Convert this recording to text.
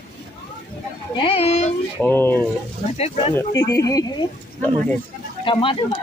Yay. Oh. My favorite. Kamu ada.